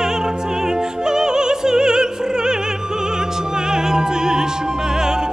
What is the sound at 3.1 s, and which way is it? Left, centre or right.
Music, right.